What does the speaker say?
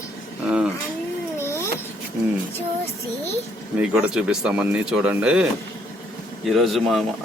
అన్ని చూసి మీకు కూడా చూపిస్తామన్నీ చూడండి. ఈరోజు మా